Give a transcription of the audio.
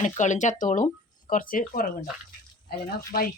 അണുക്കളും ചത്തോളും, കുറച്ച് കുറവുണ്ടാവും. അല്ലെങ്കിൽ വഴി.